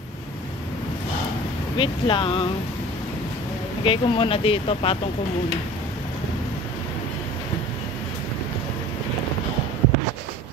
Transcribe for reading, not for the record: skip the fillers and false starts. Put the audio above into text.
Wait lang. Lagay ko muna dito, patong ko muna.